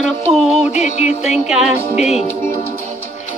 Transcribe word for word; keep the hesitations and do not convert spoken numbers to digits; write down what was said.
Of fool did you think I'd be?